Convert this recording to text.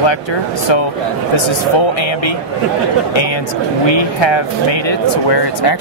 Selector. So this is full ambi, and we have made it to where it's actually